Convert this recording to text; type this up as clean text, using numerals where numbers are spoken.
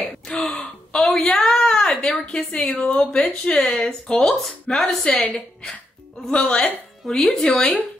Oh yeah, they were kissing the little bitches. Colt? Madison. Lilith, what are you doing?